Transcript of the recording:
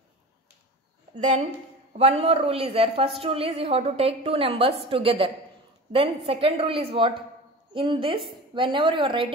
Then one more rule is there. First rule is you have to take two numbers together. Then second rule is what? In this, whenever you are writing